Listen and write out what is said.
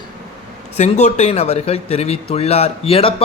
செங்கோட்டையன் அவர்கள் தெரிவித்துள்ளார்.